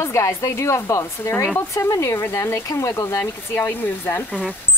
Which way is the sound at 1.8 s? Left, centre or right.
Left.